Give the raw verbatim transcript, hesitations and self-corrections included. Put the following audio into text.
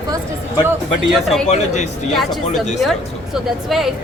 First, But- but he has apologized, he has apologized also. So that's why I.